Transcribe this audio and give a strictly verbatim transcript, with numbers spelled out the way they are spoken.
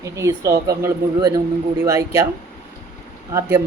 ഇനി ഈ ശ്ലോകങ്ങൾ മുഴുവനൊന്നും കൂടി വായിക്കാം. ആദ്യം.